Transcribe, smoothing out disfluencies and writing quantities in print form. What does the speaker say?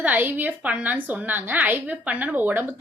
IVF பண்ணான்னு சொன்னாங்க. IVF பண்ணா நம்ம உடம்பு